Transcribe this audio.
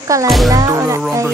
കളറിലെ.